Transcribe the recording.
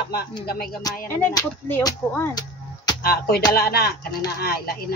Gamay-gamayan Ay, nagputli og kuan. Ah, ako'y dala na kanang naa ilain.